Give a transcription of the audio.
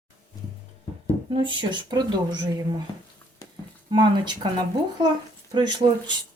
Ну що ж, продовжуємо. Маночка набухла, пройшло.